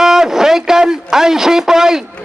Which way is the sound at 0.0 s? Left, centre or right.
Centre.